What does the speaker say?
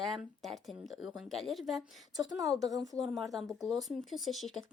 Dəri tenimdə uyğun gəlir və çoxdan aldığım Flormardan bu gloss, mümkünsə şirkət.